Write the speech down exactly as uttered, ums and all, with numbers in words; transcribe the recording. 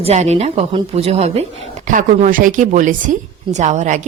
জানি না কখন পুজো হবে। ঠাকুর মশাইকে বলেছি যাওয়ার আগে।